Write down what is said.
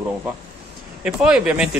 Europa. E poi ovviamente.